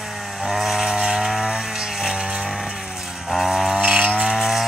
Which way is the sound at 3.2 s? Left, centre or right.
Centre.